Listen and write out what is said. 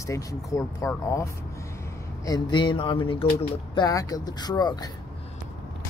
Extension cord part off, and then I'm going to go to the back of the truck.